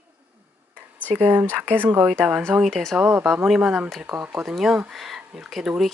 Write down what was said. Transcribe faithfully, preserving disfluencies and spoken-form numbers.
지금 자켓은 거의 다 완성이 돼서 마무리만 하면 될 것 같거든요. 이렇게 놀이.